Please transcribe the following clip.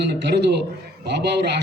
ಕರೆದು ಬಾಬಾ ಅವರ.